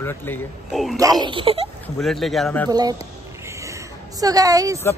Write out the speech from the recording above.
Bullet लेके। Bullet लेके आ रहा मैं। Bullet. So guys.